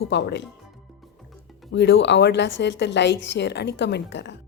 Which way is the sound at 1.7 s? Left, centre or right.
Left.